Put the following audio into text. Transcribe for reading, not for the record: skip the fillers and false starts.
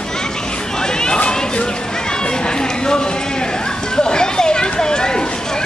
Đó, thấy chưa? Đi thẳng hàng vô nè.